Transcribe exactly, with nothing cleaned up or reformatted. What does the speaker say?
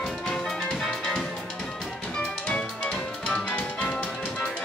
(no speech)